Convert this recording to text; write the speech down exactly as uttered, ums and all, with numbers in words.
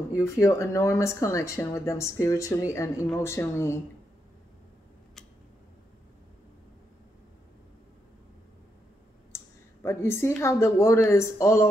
You feel enormous connection with them spiritually and emotionally. But you see how the water is all